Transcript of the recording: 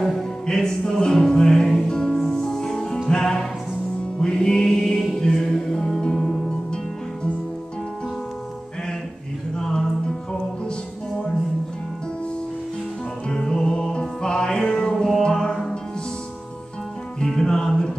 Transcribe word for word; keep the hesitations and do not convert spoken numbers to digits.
It's the little things that we do. And even on the coldest morning, a little fire warms. Even on the